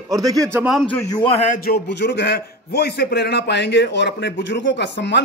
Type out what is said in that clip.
और देखिए तमाम जो युवा हैं, जो बुजुर्ग हैं, वो इससे प्रेरणा पाएंगे और अपने बुजुर्गों का सम्मान।